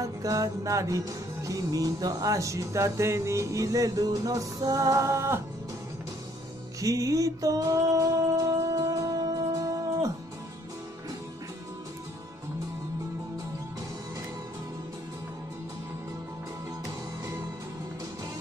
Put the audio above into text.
なり、君の明日手に入れるのさ、きっと。